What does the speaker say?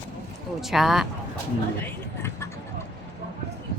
โอ้ช้า อืม